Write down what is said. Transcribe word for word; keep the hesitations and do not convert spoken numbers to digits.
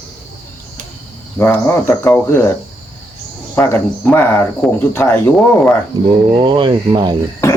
ว่าเอ้าแตะเก่าคือพากันมาโค้งสุดท้ายอยู่ว่า โอ้ยมาอยู่